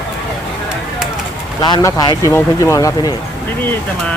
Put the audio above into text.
ร้านมาขายกี่โมงถึงกี่โมงครับที่นี่ ที่นี่จะมา